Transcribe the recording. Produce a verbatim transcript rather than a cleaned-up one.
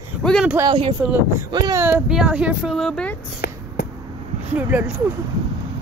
We're gonna play out here for a little. We're gonna be out here for a little bit.